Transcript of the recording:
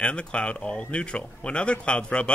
and the cloud all neutral. When other clouds rub